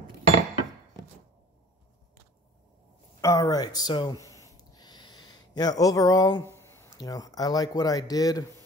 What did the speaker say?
All right, so yeah, overall, you know, I like what I did.